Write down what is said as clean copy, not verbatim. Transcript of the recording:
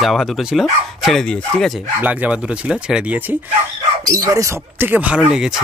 Java দুটো ছিল ছেড়ে দিয়েছি, ঠিক আছে, ব্ল্যাক জাভা দুটো ছিল ছেড়ে দিয়েছি। এইবারে সব থেকে ভালো লেগেছে।